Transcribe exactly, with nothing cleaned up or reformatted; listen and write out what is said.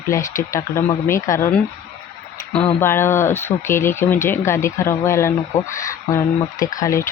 Plastic टाकलं मग मी, कारण बाळ सू केली की म्हणजे गादी खराब व्हायला नको म्हणून मग ते खाली.